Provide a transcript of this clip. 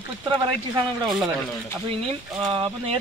ഇത്ര വെറൈറ്റീസ് ആണ് ഇവിടെ ഉള്ളത്. അപ്പൊ ഇനിയും അപ്പൊ നേരത്തെ.